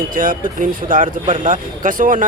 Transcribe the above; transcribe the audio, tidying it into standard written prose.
त्यांच्या पत्नीने सुद्धा अर्ज भरला. कसं होणार?